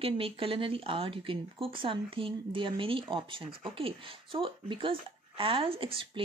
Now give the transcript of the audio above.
Can make culinary art, you can cook something. There are many options. Okay, so because as explained.